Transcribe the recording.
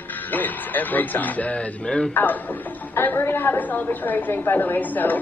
Wins every time. Fuck these ads, man. Out. And we're gonna have a celebratory drink, by the way, so.